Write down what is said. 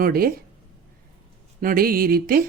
ನೋಡಿ ನೋಡಿ ಈ ರೀತಿ.